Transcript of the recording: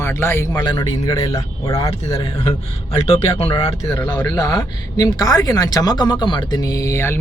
ಮಾಡ್ಲಾ, ಈಗ ಮಾಡ್ಲಾ? ನೋಡಿ, ಹಿಂದ್ಗಡೆ ಎಲ್ಲ ಓಡಾಡ್ತಿದ್ದಾರೆ. ಅಲ್ಲಿ ಟೋಪಿ ಹಾಕೊಂಡು ಓಡಾಡ್ತಿದಾರಲ್ಲ ಅವರೆಲ್ಲ, ನಿಮ್ಮ ಕಾರ್ಗೆ ನಾನು ಚಮಕ ಮಕ ಮಾಡ್ತೀನಿ, ಅಲ್ಲಿ.